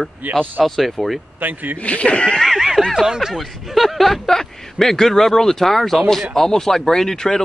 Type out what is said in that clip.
Yes. I'll say it for you. Thank you. I'm tongue twisted. Man, good rubber on the tires, almost like brand new tread.